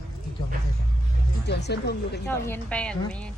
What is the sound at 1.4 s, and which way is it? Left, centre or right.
Speech, left.